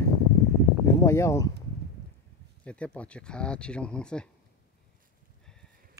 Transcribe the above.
Nws muaj ib oo ces thiaj pom tsis qhav tsis zoo heev xwb.